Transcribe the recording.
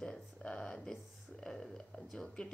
This जो।